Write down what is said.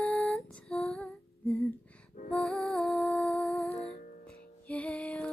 않다는 말이에요.